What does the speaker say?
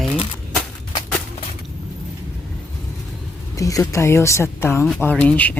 Dito tayo sa Tang Orange.